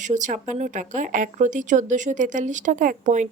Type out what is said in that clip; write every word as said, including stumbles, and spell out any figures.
ছাপ্পান্ন টাকা, এক রতি চোদ্দোশো তেতাল্লিশ টাকা এক পয়েন্ট।